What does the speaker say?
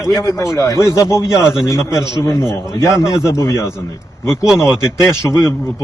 Ви відмовляєте. Ви зобов'язані на першу вимогу. Я не зобов'язаний виконувати те, що ви.